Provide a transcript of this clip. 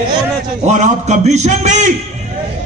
और आपका मिशन भी।